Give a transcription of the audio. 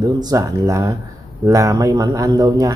Đơn giản là may mắn ăn đâu nha.